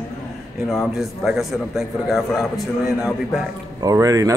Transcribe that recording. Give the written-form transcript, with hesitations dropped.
You know, I'm just, like I said, I'm thankful to God for the opportunity, and I'll be back. Already. And